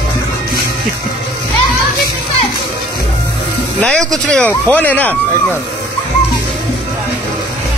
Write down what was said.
नहीं, कुछ नहीं होगा, फोन है ना।